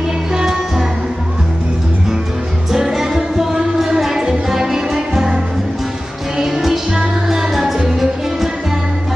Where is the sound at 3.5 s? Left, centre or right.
Centre.